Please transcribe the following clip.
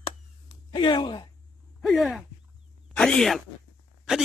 Cadê ela? Cadê ela? Cadê ela?